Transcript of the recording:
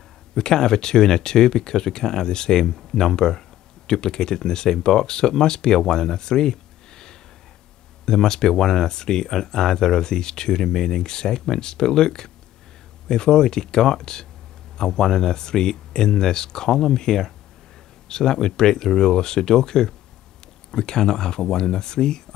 We can't have a 2 and a 2 because we can't have the same number duplicated in the same box, so it must be a 1 and a 3. There must be a 1 and a 3 on either of these two remaining segments. But look, we've already got a 1 and a 3 in this column here. So that would break the rule of Sudoku. We cannot have a 1 and a 3.